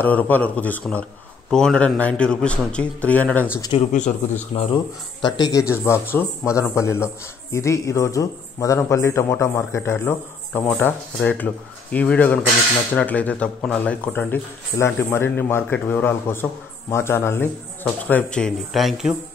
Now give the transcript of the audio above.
60 రూపాయల వరకు తీసుకున్నారు. 290 రూపీస్ నుంచి 360 రూపీస్ వరకు తీసుకున్నారు 30 kgs box మదనపల్లిలో. ఇది ఈరోజు మదనపల్లి టమోటా మార్కెట్ యార్డ్లో టమోటా రేట్లు. ఈ వీడియో కనుక మీకు నచ్చినట్లయితే తప్పకుండా లైక్ కొట్టండి. ఇలాంటి మరిన్ని మార్కెట్ వివరాల కోసం మా ఛానల్ని సబ్స్క్రైబ్ చేయండి. Thank you.